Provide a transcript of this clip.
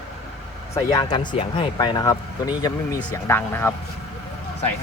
ใส่ยางกันเสียงให้ไปนะครับ ตัวนี้จะไม่มีเสียงดังนะครับ ใส่